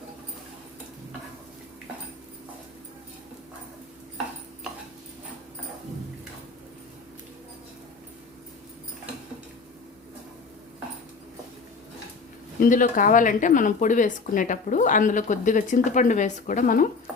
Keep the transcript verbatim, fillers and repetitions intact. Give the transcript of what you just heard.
ఇందులో కావాలంటే మనం పొడి వేసుకునేటప్పుడు అందులో కొద్దిగా చింతపండు వేసి కూడా మనం.